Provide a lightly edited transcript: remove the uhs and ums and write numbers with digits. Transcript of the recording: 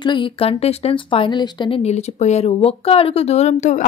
ఈ contestants finalist అని నిలిచిపోయారు. ఒక్క అడుగు దూరంతో.